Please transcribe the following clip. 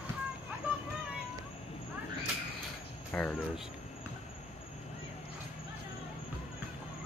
There it is.